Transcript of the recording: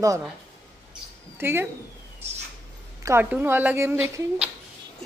दोनों, ठीक है। कार्टून वाला गेम देखेंगे।